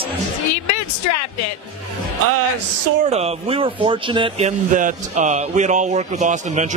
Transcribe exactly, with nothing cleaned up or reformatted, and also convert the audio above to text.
So you bootstrapped it. Uh, sort of. We were fortunate in that uh, we had all worked with Austin Venture.